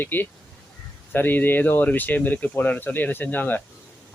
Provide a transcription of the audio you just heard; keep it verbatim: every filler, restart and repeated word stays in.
சரி, இது ஏதோ ஒரு விஷயம் இருக்கு போலன்னு சொல்லி என்ன செஞ்சாங்க?